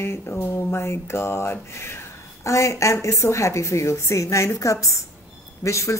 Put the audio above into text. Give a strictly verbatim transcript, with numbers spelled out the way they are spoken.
Oh my God. I am so happy for you. See, Nine of Cups, wishful.